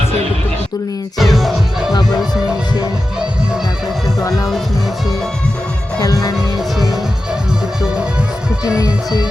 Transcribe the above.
সে দুটো পুতুল নিয়েছে, বাবলস নিয়েছে, তারপর একটা ডল হাউস নিয়েছে, খেলনা নিয়েছে, দুটো স্কুটি নিয়েছে।